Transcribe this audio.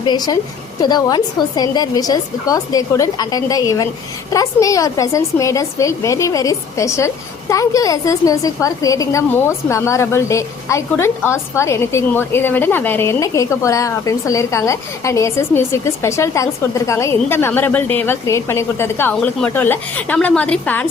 To the ones who sent their wishes because they couldn't attend the event. Trust me, your presence made us feel very, very special. Thank you, SS Music, for creating the most memorable day. I couldn't ask for anything more. இதை விட நான் வேற என்ன கேட்க போறேன் அப்படின்னு சொல்லியிருக்காங்க. And SS music special thanks கொடுத்துருக்காங்க, இந்த மெமரபிள் டேவை கிரியேட் பண்ணி கொடுத்ததுக்கு. அவங்களுக்கு மட்டும் இல்லை, நம்மள மாதிரி ஃபேன்ஸ்.